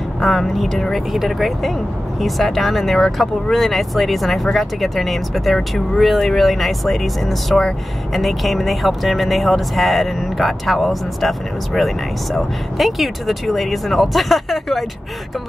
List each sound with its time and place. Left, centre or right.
0.2 s speech: centre